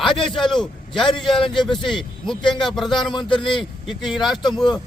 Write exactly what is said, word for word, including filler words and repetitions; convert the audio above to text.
ఆదేశాలు జారీ చేయాలని చెప్పేసి ముఖ్యంగా ప్రధానమంత్రిని, ఇక ఈ రాష్ట్ర.